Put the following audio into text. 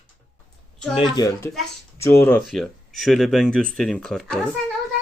Ne geldi? Ver. Coğrafya. Şöyle ben göstereyim kartları. Ama sen oradan.